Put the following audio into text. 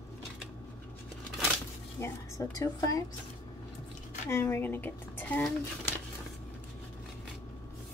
Yeah, so 2 fives. And we're gonna get the 10.